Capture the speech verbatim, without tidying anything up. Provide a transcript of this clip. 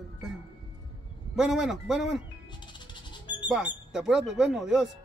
Bueno, bueno, bueno, bueno, bueno. Va, te apuras, pues bueno, Dios.